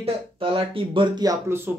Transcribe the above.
तलाठी भरती आपलं.